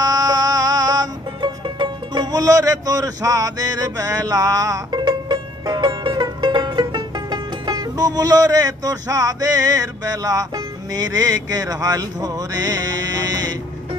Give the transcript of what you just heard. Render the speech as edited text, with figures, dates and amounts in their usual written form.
ডুবলো রে তোর সাদের বেলা, ডুবলো রে তোর সাদের বেলা নিরেকের হাল ধরে।